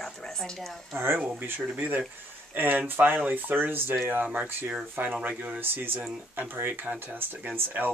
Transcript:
Out the rest. Find out. All right, we'll be sure to be there. And finally, Thursday marks your final regular season Empire 8 contest against Al.